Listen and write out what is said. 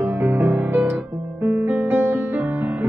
(no speech)